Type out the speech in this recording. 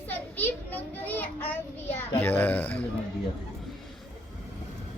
Sandeep Nangia. Yeah.